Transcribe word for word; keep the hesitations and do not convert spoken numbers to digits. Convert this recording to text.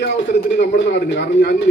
അവസരത്തിന് നമ്മുടെ നാടിന്, കാരണം ഞാൻ.